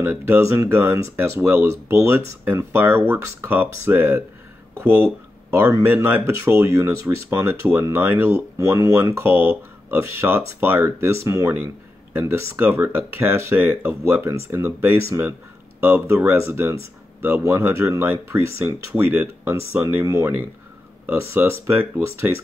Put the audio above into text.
A dozen guns as well as bullets and fireworks, cops said. Quote, our midnight patrol units responded to a 911 call of shots fired this morning and discovered a cache of weapons in the basement of the residence, the 109th Precinct tweeted on Sunday morning. A suspect was